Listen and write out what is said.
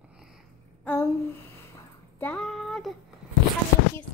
Dad, having a few.